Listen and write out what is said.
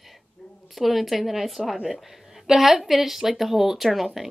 It's literally insane that I still have it. But I haven't finished like the whole journal thing.